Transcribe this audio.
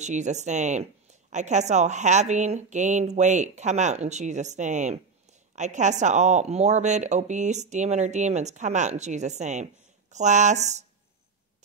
Jesus' name. I cast out having gained weight, come out in Jesus' name. I cast out all morbid, obese, demon or demons, come out in Jesus' name. Class